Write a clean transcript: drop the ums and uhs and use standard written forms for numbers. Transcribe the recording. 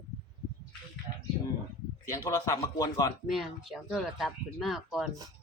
เสียงโทรศัพท์มากวนก่อน แม่นเสียงโทรศัพท์ขึ้นมาก่อน